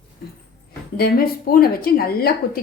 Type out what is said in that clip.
இந்த மாதிரி ஸ்பூனை வச்சு நல்லா குத்தி.